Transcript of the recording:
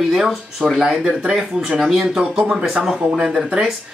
Videos sobre la Ender 3, funcionamiento, cómo empezamos con una Ender 3.